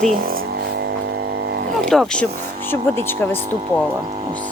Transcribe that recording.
Ну так, щоб водичка виступала. Ось.